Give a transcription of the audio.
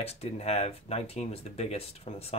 Didn't have. 19 was the biggest from the